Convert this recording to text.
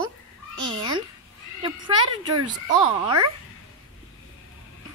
And the predators are.